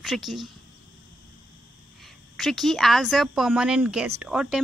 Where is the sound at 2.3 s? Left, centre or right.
Centre.